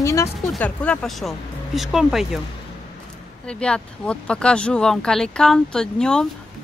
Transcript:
Не на скутер, куда пошел? Пешком пойдем. Ребят, вот покажу вам Каликанто днем.